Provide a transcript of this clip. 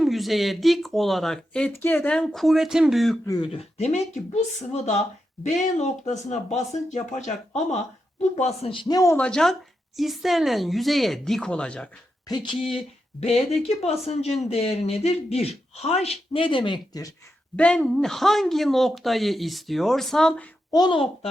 Yüzeye dik olarak etki eden kuvvetin büyüklüğüdür. Demek ki bu sıvı da B noktasına basınç yapacak ama bu basınç ne olacak? İstenilen yüzeye dik olacak. Peki B'deki basıncın değeri nedir? 1. H ne demektir? Ben hangi noktayı istiyorsam o nokta.